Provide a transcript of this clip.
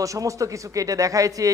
সমস্ত কিছু কেটে দেখাইছি।